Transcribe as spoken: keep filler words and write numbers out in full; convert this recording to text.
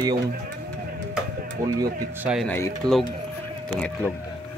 Yung repolyo, pitsay na itlog. Itong itlog.